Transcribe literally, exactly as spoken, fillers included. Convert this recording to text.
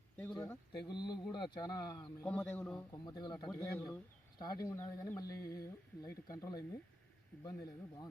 తెగులు అన్న? తెగుళ్ళు కూడా చాలా మేలు. కొమ్మ తెగులు, కొమ్మ తెగులు అట్లాంటివి ఏం లేవు. బూడిద తెగులు. స్టార్టింగ్ ఉన్నది కానీ మళ్ళీ లైట్ కంట్రోల్ అయింది, ఇబ్బంది లేదు, బాగుంది.